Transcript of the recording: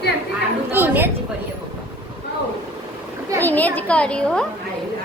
એને જ કર્યું હો.